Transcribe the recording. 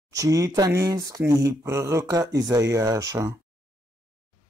Čítanie z knihy proroka Izaiáša.